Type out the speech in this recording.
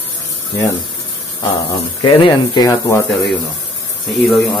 Yan. Kaya ano yan, kay hot water yun, oh. May ilaw yung